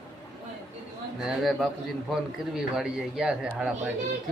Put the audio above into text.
ને હવે બાપુજીને ફોન કરવી, વાડીએ ગયા છે, 12:30 જેવું.